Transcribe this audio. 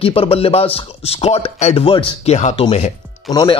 Keeper बल्लेबाज Scott Edwards के हाथों में है। उन्होंने।